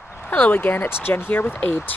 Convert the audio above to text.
Hello again, it's Jen here with Aid